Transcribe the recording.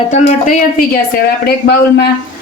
તલવટ તૈયાર થઈ ગયા છે. હવે આપણે એક બાઉલમાં